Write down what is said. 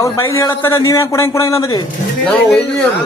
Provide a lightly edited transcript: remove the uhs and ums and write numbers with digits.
ಅವ್ರ ಬೈಲಿ ಹೇಳತ್ತಾರ, ನೀವ್ ಹೆಂಗ್ ಕೊಡಂಗಿಲ್ಲ ಅಂದ್ರಿ? ನಾವು ಒಯ್ದೀವಿ.